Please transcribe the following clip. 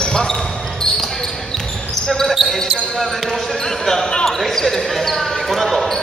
ます。じゃあこれで、時間がだいぶ押してるんですが、第1試合ですね、この後。